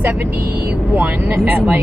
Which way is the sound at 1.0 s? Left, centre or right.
Right.